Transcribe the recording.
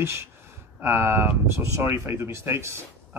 So sorry if I do mistakes.